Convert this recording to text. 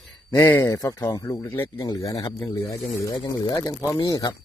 นี่ฟักทองลูกเล็ก ๆ ยังเหลือนะครับ ยังเหลือยังเหลือยังเหลือยังพอมีครับ